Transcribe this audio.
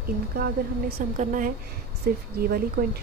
इनका अगर हमने सम करना है, सिर्फ ये वाली क्वांटिटी।